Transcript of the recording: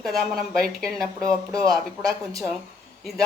కదా మనం బయటికి వెళ్ళినప్పుడు అప్పుడు అవి కూడా కొంచెం.